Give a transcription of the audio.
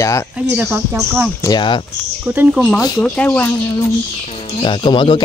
Dạ. A Di Đà Phật, chào con. Dạ. Cô tính cô mở cửa cái quan luôn. À, cô mở cửa.